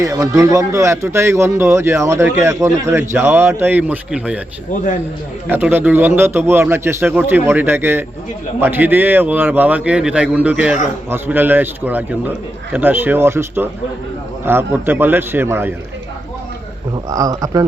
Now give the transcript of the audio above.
আমার দুর্গন্ধ এতটাই গন্ধ যে আমাদেরকে এখন ওখানে যাওয়াটাই মুশকিল হয়ে যাচ্ছে, এতটা দুর্গন্ধ। তবুও আমরা চেষ্টা করছি বডিটাকে পাঠিয়ে দিয়ে ওনার বাবাকে নিতাই কুণ্ডুকে হসপিটালাইজড করার জন্য, কেননা সেও অসুস্থ, করতে পারলে সে মারা যাবে। আপনার।